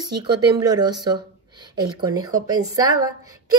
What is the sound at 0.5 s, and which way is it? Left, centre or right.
Speech, centre.